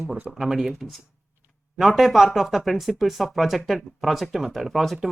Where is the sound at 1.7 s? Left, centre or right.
Centre.